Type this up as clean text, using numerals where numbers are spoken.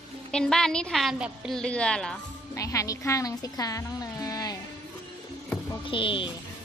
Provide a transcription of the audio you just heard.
เป็นบ้านนิทานแบบเป็นเรือเหรอ ไหนหันอีกข้างหนึ่งสิคะน้องเนย โอเค